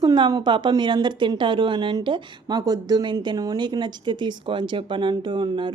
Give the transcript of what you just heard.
తీసుకుందాము పాప, మీరందరు తింటారు అని అంటే, మాకొద్దు మేము తినము, నీకు నచ్చితే తీసుకో అని చెప్పని అంటూ ఉన్నారు.